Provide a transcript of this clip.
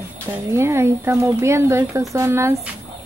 Está bien, ahí estamos viendo estas zonas.